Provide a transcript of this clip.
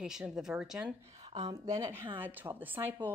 Of the Virgin. Then it had 12 disciples.